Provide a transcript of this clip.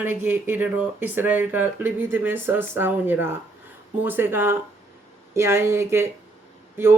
아말렉이 이르러 이스라엘과 르비딤에서 싸우니라. 모세가 야에게.